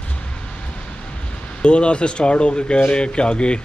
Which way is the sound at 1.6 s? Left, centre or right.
Left.